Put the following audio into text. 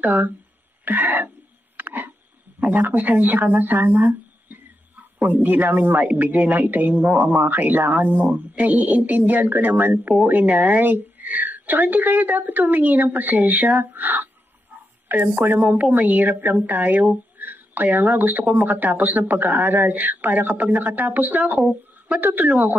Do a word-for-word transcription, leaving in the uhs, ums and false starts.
Ta. Anak, pasensya ka na sana. Kung hindi namin maibigay ng itay mo ang mga kailangan mo. Naiintindihan ko naman po, inay. Tsaka hindi kayo dapat humingi ng pasensya. Alam ko naman po, mahirap lang tayo. Kaya nga gusto ko makatapos ng pag-aaral para kapag nakatapos na ako, matutulungan ko.